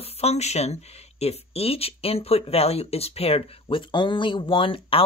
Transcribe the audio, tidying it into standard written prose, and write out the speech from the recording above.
Function if each input value is paired with only one